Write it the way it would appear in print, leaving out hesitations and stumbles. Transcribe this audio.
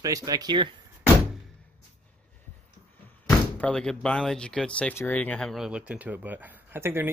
Space back here. Probably good mileage, good safety rating. I haven't really looked into it, but I think they're neat.